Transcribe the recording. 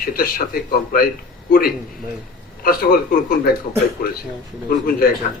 সেটার সাথে কমপ্লাই করে, first of all কোন কোন ব্যাংক কমপ্লাই করেছে, কোন কোন জায়গায়।